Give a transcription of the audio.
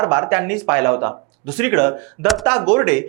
कारभार त्यांनीच पाहिला होता. दुसरीकडं दत्ता गोर्डे.